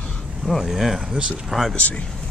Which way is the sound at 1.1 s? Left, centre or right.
Centre.